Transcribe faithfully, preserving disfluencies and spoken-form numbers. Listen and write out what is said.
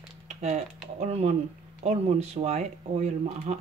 Almond almonds waaye, oil ma aha.